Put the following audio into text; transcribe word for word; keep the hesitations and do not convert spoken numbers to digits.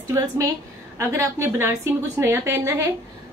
Festivals में अगर आपने बनारसी में कुछ नया पहनना है।